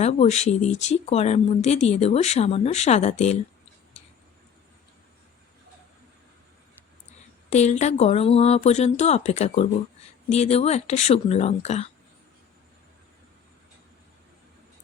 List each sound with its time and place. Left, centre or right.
0.0 s speech: left
7.5 s speech: left